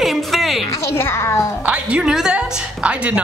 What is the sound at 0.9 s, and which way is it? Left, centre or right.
Speech, left.